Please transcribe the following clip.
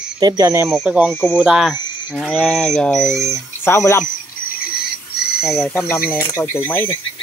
Tiếp cho anh em một cái con Kubota EG65. EG65 này em coi trừ mấy đi.